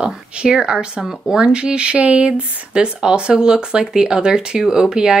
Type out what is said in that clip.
Here are some orangey shades. This also looks like the other two OPI